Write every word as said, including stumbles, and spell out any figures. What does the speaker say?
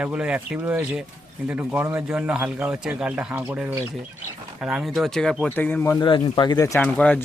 এগুলো অ্যাক্টিভ রয়েছে, কিন্তু একটু গরমের জন্য হালকা হচ্ছে গালটা হাঁ করে রয়েছে। আর আমি তো হচ্ছে প্রত্যেকদিন বন্ধুরা পাখিদের চান করার।